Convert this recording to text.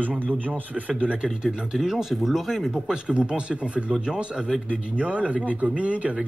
Besoin de l'audience, faites de la qualité de l'intelligence et vous l'aurez. Mais pourquoi est-ce que vous pensez qu'on fait de l'audience avec des guignols, avec des comiques, avec